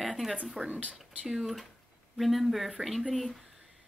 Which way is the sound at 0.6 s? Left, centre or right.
Right.